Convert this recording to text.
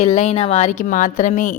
పెళ్ళైన వారికి మాత్రమే.